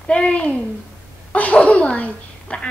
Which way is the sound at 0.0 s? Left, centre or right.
Centre.